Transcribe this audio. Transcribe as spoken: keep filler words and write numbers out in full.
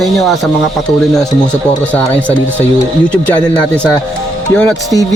Inyo ha, sa mga patuloy na sumusuporta sa akin sa dito sa YouTube channel natin sa Yonats T V.